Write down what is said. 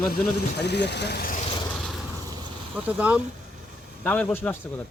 তোমার জন্য যদি শাড়ি দিই একটা। কত দাম? দামের প্রশ্ন আসছে কোথা?